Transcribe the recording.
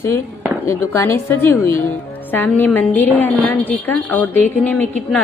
से दुकानें सजी हुई हैं। सामने मंदिर है हनुमान जी का और देखने में कितना।